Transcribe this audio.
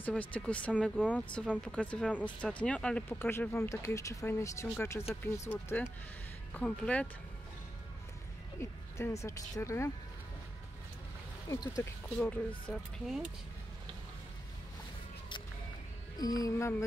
Pokazywać tego samego, co Wam pokazywałam ostatnio, ale pokażę Wam takie jeszcze fajne ściągacze za 5 zł. Komplet. I ten za 4. I tu takie kolory za 5. I mamy